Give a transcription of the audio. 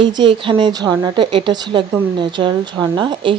এই যে এখানে ঝর্ণাটা, এটা ছিল একদম ন্যাচারাল ঝর্ণা। এই